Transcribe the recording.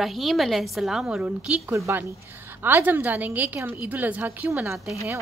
इब्राहीम अलैहिस्सलाम और उनकी कुर्बानी। आज हम जानेंगे कि हम ईद उल अज़हा क्यों मनाते हैं।